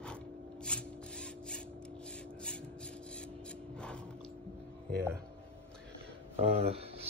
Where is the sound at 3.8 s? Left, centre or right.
Centre.